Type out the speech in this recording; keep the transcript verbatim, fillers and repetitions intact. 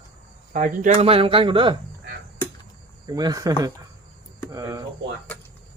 ถ่ายกินแกงทำไมน้ำกันกูเด้อ ถึงเมื่อ เออ ครอบครัว